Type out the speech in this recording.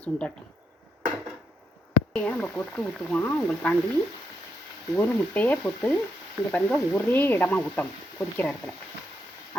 சுண்டட்டும். நம்ம கொத்து ஊற்றுவோம் உங்களுக்காண்டி. ஒரு முட்டையே கொத்து இங்கே பாருங்கள், ஒரே இடமா ஊற்றணும் கொதிக்கிற இடத்துல.